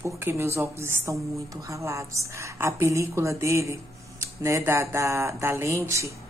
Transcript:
Porque meus óculos estão muito ralados. A película dele, né, da lente,